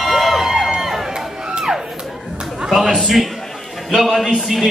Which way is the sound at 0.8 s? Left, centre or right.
Centre.